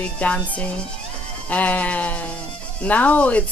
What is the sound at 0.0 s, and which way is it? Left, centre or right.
Speech, left.